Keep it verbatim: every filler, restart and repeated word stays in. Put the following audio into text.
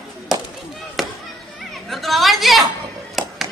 Pero tu la guardia.